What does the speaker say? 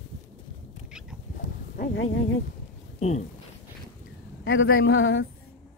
はいはいはいはい。うん。おはようございます。